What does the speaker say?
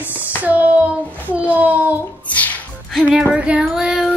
So cool. I'm never going to lose.